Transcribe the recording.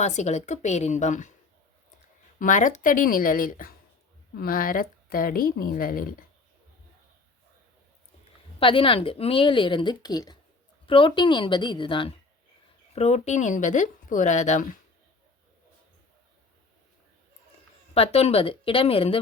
வாசிகளுக்கு பேரின்பம். மரத்தடி நிழலில். மரத்தடி நிழலில். 14. மேலிருந்து கீழ். புரோட்டீன் என்பது இதுதான். புரோட்டீன் என்பது புரதம். 19. இடமிருந்து.